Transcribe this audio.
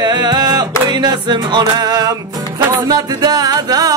O'ynasin onam xizmatida.